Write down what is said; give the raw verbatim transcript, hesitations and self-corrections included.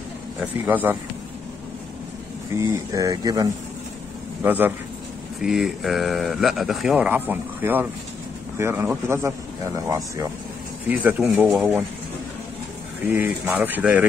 آه، في جزر، في آه، جبن جزر، في آه لا ده خيار، عفوا خيار خيار، أنا قلت جزر، يا لهوي على الصيام. في زيتون جوه هو، في معرفش ده.